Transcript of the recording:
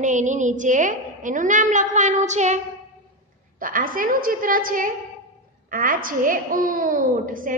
અને એની નીચે એનું નામ લખવાનું છે. તો આ શેનું ચિત્ર છે? આ છે ઊંટ.